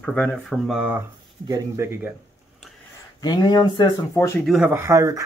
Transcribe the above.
Prevent it from getting big again. Ganglion cysts, unfortunately, do have a high recurrence.